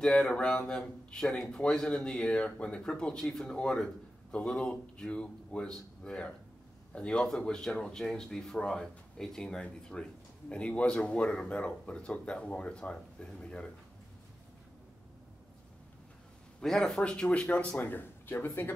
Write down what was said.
Dead around them, shedding poison in the air, when the crippled chieftain ordered, the little Jew was there. And the author was General James B. Fry, 1893. And he was awarded a medal, but it took that long a time for him to get it. We had our first Jewish gunslinger. Did you ever think